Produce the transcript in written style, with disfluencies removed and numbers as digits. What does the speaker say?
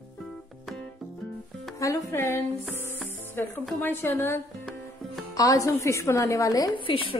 Hello friends, welcome to my channel. आज हम fish बनाने वाले हैं, फिश।